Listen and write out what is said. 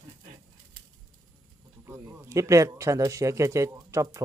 Ib pliag rhawv ntawd siav kiag ces tso plhuav.